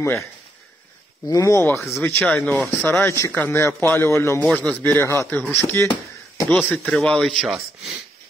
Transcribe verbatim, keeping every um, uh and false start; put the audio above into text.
В умовах звичайного сарайчика неопалювально можна зберігати грушки досить тривалий час.